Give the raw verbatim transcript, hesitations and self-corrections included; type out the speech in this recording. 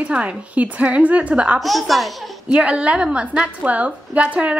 Time he turns it to the opposite side. You're eleven months, not twelve. You gotta turn it.